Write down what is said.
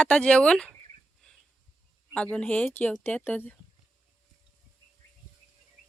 आता जेवण अजून हे जेवत्यातच.